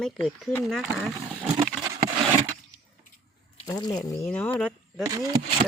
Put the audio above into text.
ไม่เกิดขึ้นนะคะ รัดแบบนี้เนาะรัดให้